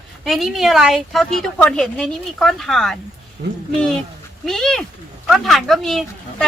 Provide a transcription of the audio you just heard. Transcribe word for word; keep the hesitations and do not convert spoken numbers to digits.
ในนี้มีอะไรเท่าที่ทุกคนเห็นในนี้มีก้อนถ่าน มีมีก้อนถ่านก็มีแต่